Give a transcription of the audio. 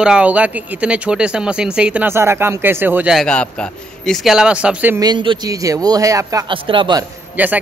रहा होगा कि इतने छोटे से मशीन से इतना सारा काम कैसे हो जाएगा आपका। इसके अलावा सबसे मेन जो चीज़ है वो है आपका स्क्रबर। जैसा।